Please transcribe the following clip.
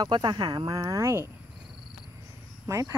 เราก็จะหาไม้ไผ่